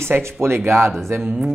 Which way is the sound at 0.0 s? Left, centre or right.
Right.